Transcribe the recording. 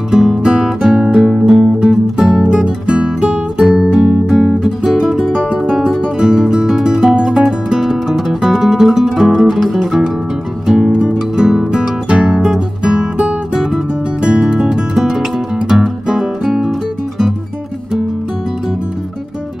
(no speech)